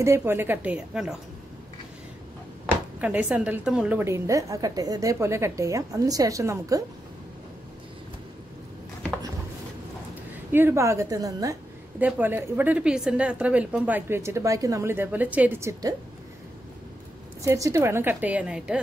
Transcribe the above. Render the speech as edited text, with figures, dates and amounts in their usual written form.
ഇതേപോലെ കട്ട് ചെയ്യാം. കണ്ടോ, ഈ സെൻട്രലത്തെ മുള്ളു ഇവിടെയുണ്ട്. ആ കട്ട് ഇതേപോലെ കട്ട് ചെയ്യാം. അതിനുശേഷം നമുക്ക് ഈ ഒരു ഭാഗത്ത് നിന്ന് ഇതേപോലെ ഇവിടെ ഒരു പീസിന്റെ അത്ര വലിപ്പം ബാക്കി വെച്ചിട്ട് ബാക്കി നമ്മൾ ഇതേപോലെ ചെരിച്ചിട്ട് വേണം കട്ട് ചെയ്യാനായിട്ട്.